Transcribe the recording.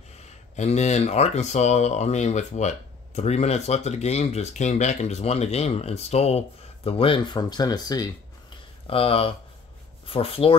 And then Arkansas, I mean, with what, 3 minutes left of the game, just came back and just won the game and stole the win from Tennessee. For Florida.